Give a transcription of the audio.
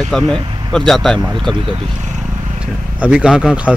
कम है, पर जाता है माल कभी कभी। अभी कहाँ कहाँ?